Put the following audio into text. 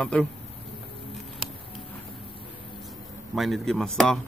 Through. Might need to get my saw.